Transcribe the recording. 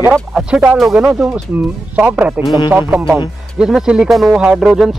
अगर आप अच्छे टायर लोगे ना जो सॉफ्ट रहते हैं, एकदम सॉफ्ट कंपाउंड, जिसमें सिलिकॉन हो, हाइड्रोजन।